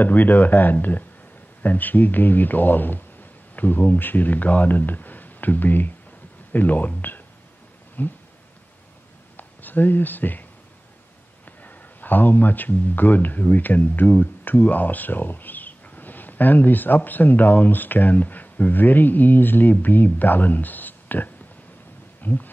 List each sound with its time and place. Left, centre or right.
0.0 s speech: left
9.4 s speech: left
11.6 s speech: left